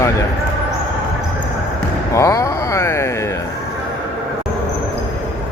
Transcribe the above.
Ай.